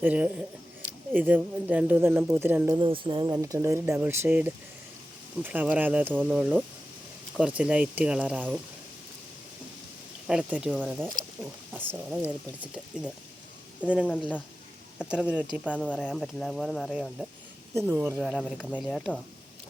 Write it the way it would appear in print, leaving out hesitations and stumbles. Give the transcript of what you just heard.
ഒരു ഇത് 2-3 എണ്ണം പൂത്ത് 2-3 ദിവസം ഞാൻ കണ്ടിട്ടുണ്ട്. ഒരു ഡബിൾ ഷെയ്ഡ് ഫ്ലവറാണെന്നേ തോന്നുള്ളൂ. കുറച്ച് ലൈറ്റ് കളറാവും. അടുത്ത ട്യൂബറത് അസോള കയറി പിടിച്ചിട്ട് ഇതിനും കണ്ടല്ലോ, എത്ര ഗ്രോ ടീപ്പാന്ന് പറയാൻ പറ്റില്ല, അതുപോലെ നിറയുണ്ട്. ഇത് 100 രൂപയുടെ അമരിക്കൻ വേലി കേട്ടോ.